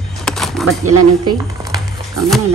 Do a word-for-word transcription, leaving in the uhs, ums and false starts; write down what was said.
Bịch vậy là nửa ký. Còn cái này.